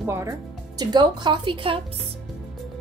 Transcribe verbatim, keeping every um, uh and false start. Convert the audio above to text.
Water, to-go coffee cups.